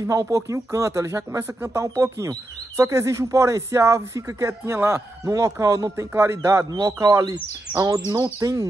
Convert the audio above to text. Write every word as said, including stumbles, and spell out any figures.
Um pouquinho o canto, ela já começa a cantar um pouquinho. Só que existe um porém, se a ave fica quietinha lá, num local não tem claridade, num local ali onde não tem